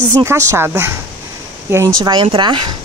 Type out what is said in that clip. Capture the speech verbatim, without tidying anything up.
Desencaixada. E a gente vai entrar.